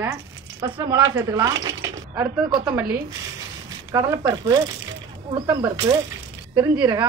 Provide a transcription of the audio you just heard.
First மிளகா சேர்த்துக்கலாம். அடுத்தது கொத்தமல்லி, கடலைப்பருப்பு, உளுத்தம்பருப்பு, பெருஞ்சீரகம்.